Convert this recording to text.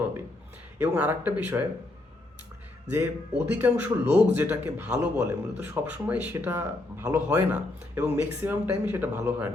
স্বাভাবিক। এবং আরেকটা বিষয় যে অধিকাংশ লোক যেটাকে ভালো বলে মূলত সবসময় সেটা ভালো হয় না এবং ম্যাক্সিমাম টাইমে সেটা ভালো হয় না।